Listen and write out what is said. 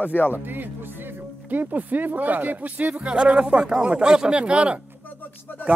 Favela. Impossível. Que impossível, cara. Que impossível, cara. Cara, olha só, calma. Tá, olha pra minha cara.